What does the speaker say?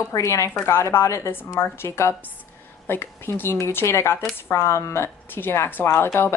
Pretty, and I forgot about it, this Marc Jacobs like pinky nude shade. I got this from TJ Maxx a while ago, but